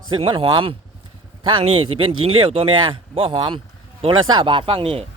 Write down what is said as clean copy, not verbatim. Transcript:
ซึ่งมันหอม ทางนี้สิเป็นหญิงเลี้ยวตัวแม่บ่หอม ตัวละ20 บาทฟังนี่